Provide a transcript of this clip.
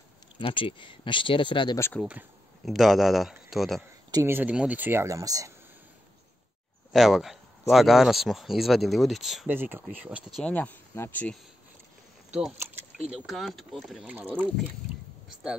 Znači, na šećerac rade baš krupne. Da, to da. Čim izvadimo udicu, javljamo se. Evo ga, lagano smo izvadili udicu. Bez ikakvih oštećenja, znači, to ide u kantu, operemo malo ruke. Stavljamo.